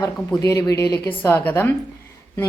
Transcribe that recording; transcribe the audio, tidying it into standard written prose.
എല്ലാവർക്കും പുതിയൊരു വീഡിയോയിലേക്ക് സ്വാഗതം.